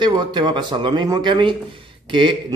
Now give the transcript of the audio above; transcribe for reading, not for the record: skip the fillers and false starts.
Te va a pasar lo mismo que a mí, que